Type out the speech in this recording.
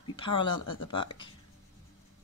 Be parallel at the back.